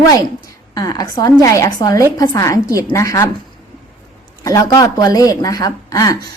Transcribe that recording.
ด้วยอักษรใหญ่อักษรเล็กภาษาอังกฤษนะครับ แล้วก็ตัวเลขนะครับ